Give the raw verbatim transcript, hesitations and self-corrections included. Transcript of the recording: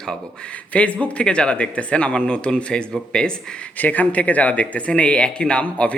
খাবো। ফেসবুক থেকে যারা দেখতেছেন, আমার নতুন ফেসবুক পেজ, সেখান থেকে যারা দেখতেছেন, এই একই নাম।